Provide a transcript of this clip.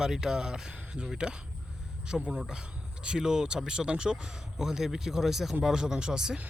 বাড়িটার জমিটা সম্পূর্ণটা ছিল 26 শতাংশ, ওখান থেকে বিক্রি করা হয়েছে, এখন 12 শতাংশ আছে।